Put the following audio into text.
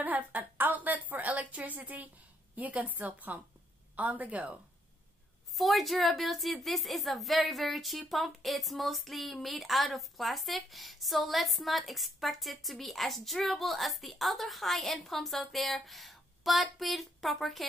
Have an outlet for electricity, you can still pump on the go. For durability, this is a very, very cheap pump. It's mostly made out of plastic, so let's not expect it to be as durable as the other high-end pumps out there, but with proper care,